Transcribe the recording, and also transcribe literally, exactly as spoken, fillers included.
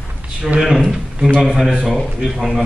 칠월에는 금강산에서 우리 관광.